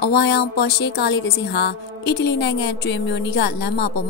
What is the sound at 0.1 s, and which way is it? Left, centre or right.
Speech, left.